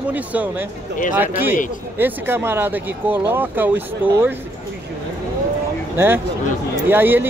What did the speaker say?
Munição, né? Exatamente. Aqui, esse camarada aqui coloca o estojo, né? E aí ele